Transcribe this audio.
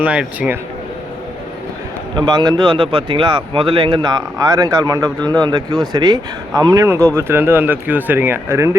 ஆயிடுச்சுங்க. நம்ம அங்கேருந்து வந்த பார்த்தீங்களா, முதல்ல எங்கேருந்து ஆயிரங்கால் மண்டபத்துலேருந்து வந்த க்யூவும் சரி, அம்மினியம்மன் கோபுரத்துலேருந்து வந்த க்யூவும் சரிங்க. ரெண்டு.